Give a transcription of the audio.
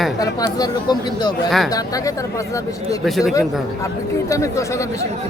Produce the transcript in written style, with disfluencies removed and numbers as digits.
তাহলে 5,000 কম কিনতে হবে, আর যদি দাঁত থাকে তাহলে 5,000 বেশি দিয়ে বেশি দিয়ে কিনতে হবে। আর বিক্রির টাইমে 10,000 বেশি বিক্রি।